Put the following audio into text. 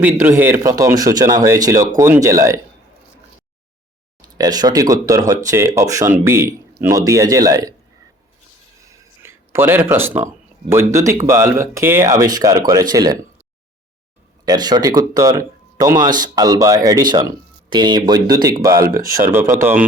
বিদ্রোহের প্রথম সূচনা হয়েছিল কোন জেলায়? এর সঠিক উত্তর হচ্ছে অপশন বি, নদিয়া জেলায়। পরের প্রশ্ন, বৈদ্যুতিক বাল্ব কে আবিষ্কার করেছিলেন? এর সঠিক উত্তর টমাস আলভা এডিসন। তিনি বৈদ্যুতিক বাল্ব সর্বপ্রথম।